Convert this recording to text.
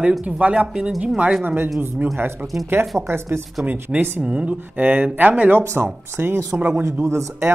Que vale a pena demais na média dos R$1.000 para quem quer focar especificamente nesse mundo. É a melhor opção, sem sombra alguma de dúvidas, é